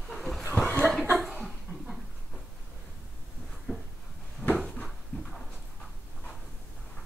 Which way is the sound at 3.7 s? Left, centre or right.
Left.